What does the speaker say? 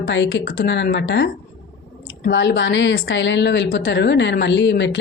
పైకి ఎక్కుతున్నాను అనమాట. వాళ్ళు బాగానే స్కై లైన్లో వెళ్ళిపోతారు, నేను మళ్ళీ మెట్లు.